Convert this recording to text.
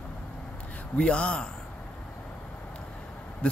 We are the